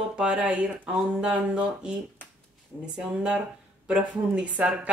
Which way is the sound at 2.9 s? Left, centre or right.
Centre.